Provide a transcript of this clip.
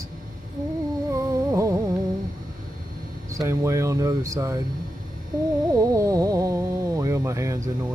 Oh. Same way on the other side. Oh, yeah, my hand's in the way.